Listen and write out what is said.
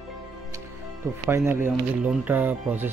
তো ফাইনালি আমাদের লোনটা প্রসেস।